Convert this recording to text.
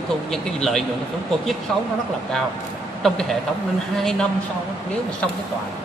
Thu, nhưng cái lợi nhuận của chúng tôi chiết khấu nó rất là cao trong cái hệ thống, nên 2 năm sau nếu mà xong cái tòa.